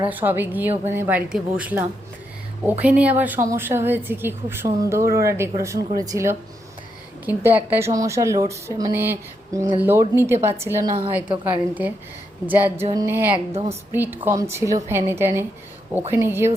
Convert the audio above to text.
আমরা সবে গিয়ে ওখানে বাড়িতে বসলাম। ওখানে আবার সমস্যা হয়েছে কি, খুব সুন্দর ওরা ডেকোরেশন করেছিল, কিন্তু একটাই সমস্যা, লোড নিতে পারছিল না হয়তো কারেন্টের, যার জন্যে একদম স্পিড কম ছিল ফ্যানে ট্যানে। ওখানে গিয়েও।